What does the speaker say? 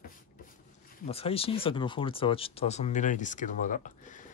まあ、最新作のフォルツァはちょっと遊んでないですけど、まだ。